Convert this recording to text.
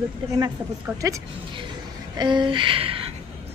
Do TK Maxa podskoczyć.